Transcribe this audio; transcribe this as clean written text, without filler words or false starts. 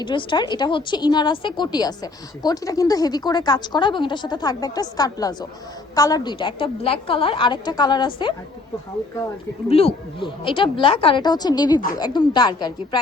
ড্রেসটার এটা হচ্ছে ইনার আছে, কোটি আছে। কোটিটা কিন্তু হেভি করে কাজ করা এবং এটার সাথে থাকবে একটা skirt palazzo. Colour দুইটা, একটা ব্ল্যাক কালার আর একটা কালার আছে ব্লু। এটা ব্ল্যাক আর এটা হচ্ছে নেভি ব্লু, একদম ডার্ক আর কি।